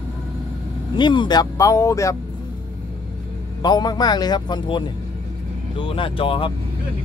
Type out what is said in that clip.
นิ่มแบบเบาแบบ เบามากๆเลยครับ control เนี่ย ดูหน้าจอครับ